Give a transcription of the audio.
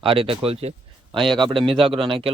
આ રીતે ખોલશે. અહીંયા એક આપણે મિઝાગ્રો નાખેલો.